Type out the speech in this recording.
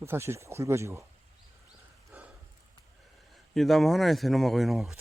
또 다시 이렇게 굵어지고, 이 나무 하나에서 이놈하고 이놈하고.